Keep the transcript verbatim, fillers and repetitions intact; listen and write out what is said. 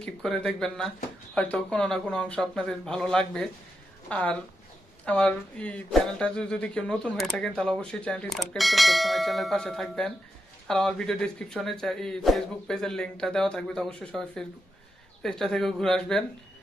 Skip করে দেখবেন না, হয়তো কোনো না কোনো অংশ আপনাদের ভালো লাগবে। আর আমার এই চ্যানেলটা যদি কেউ নতুন হয়ে থাকেন তাহলে অবশ্যই চ্যানেলটি সাবস্ক্রাইব করে সবসময় চ্যানেলের পাশে থাকবেন। আর আমার ভিডিও ডিসক্রিপশনে এই ফেসবুক পেজের লিঙ্কটা দেওয়া থাকবে, তো অবশ্যই সবাই ফেসবুক পেজটা থেকেও ঘুরে আসবেন।